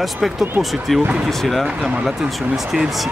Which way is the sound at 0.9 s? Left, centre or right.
Centre.